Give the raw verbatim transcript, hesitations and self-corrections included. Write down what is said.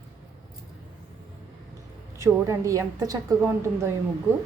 చూడండి ఎంత చక్కగా ఉంటుందో ఈ ముగ్గు.